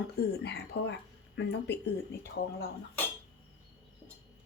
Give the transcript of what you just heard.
อืดนะคะ เพราะว่ามันต้องไปอืดในท้องเราเนาะ